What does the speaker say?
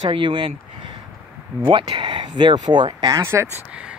Are you in? What, therefore, assets?